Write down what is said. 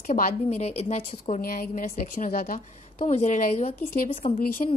उसके बाद भी मेरा इतना अच्छा स्कोर नहीं आया कि मेरा सिलेक्शन हो जाता। तो मुझे रियलाइज़ हुआ कि सिलेबस कंप्लीशन।